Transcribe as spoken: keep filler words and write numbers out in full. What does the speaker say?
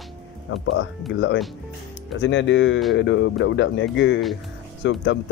Nampak ah gelap kan. Kat sini ada, ada budak-budak berniaga. So petang-petang.